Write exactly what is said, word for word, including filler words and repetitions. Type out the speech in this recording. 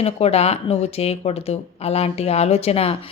కూడా నువ్వు చేయకూడదు. అలాంటి ఆలోచన.